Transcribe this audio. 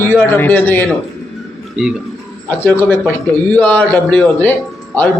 URW ಅಂದರೆ ಏನು? ಈಗ ಅದು ತಿಳ್ಕೊಬೇಕು ಫಸ್ಟು. URW ಅಂದರೆ.